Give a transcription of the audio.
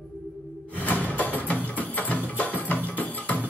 (no speech)